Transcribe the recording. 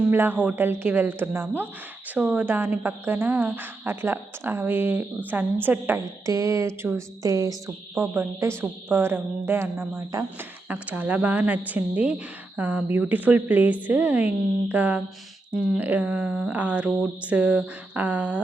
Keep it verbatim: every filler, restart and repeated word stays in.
సిమ్లా హోటల్కి వెళ్తున్నాము. సో దాని పక్కన అట్లా అవి సన్సెట్ అయితే చూస్తే సూపర్బ్ అంటే సూపర్ ఉండే అన్నమాట. నాకు చాలా బాగా నచ్చింది. Beautiful place. ఇంకా ఆ రోడ్స్.